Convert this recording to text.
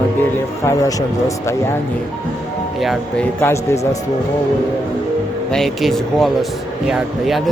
Автомобілі в хорошому состоянии, якби, і кожен заслуговує на якийсь голос. Якби. Я не